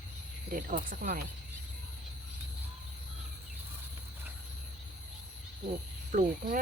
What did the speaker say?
เด็ดออกสักหน่อย ปลูก